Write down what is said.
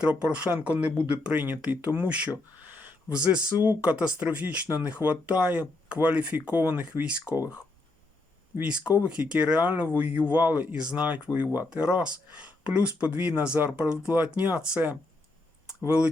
Порошенко не буде прийнятий, тому що в ЗСУ катастрофічно не вистачає кваліфікованих військових. Військових, які реально воювали і знають воювати. Раз. Плюс подвійна зарплатня – це величезна.